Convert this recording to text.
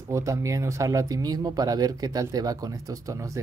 O también usarlo a ti mismo para ver qué tal te va con estos tonos de